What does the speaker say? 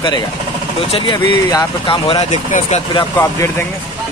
करेगा। तो चलिए अभी यहाँ पे काम हो रहा है, देखते हैं, उसके बाद फिर आपको अपडेट देंगे।